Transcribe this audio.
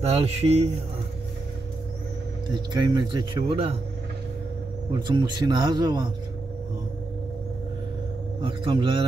Další a teďka jim teče voda. On to musí nahazovat. No. A tam zajede.